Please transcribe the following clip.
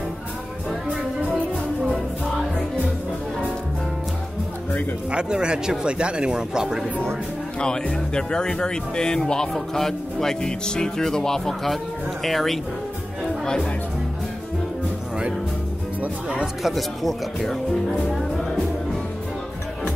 Very good. I've never had chips like that anywhere on property before. Oh, they're very, very thin, waffle cut, like you can see through the waffle cut. Airy. Right, nice. All right. So let's cut this pork up here.